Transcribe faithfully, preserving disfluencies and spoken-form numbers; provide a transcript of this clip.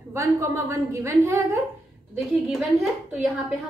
One comma one given है अगर, तो देखिए गिवन है तो यहाँ पे हम।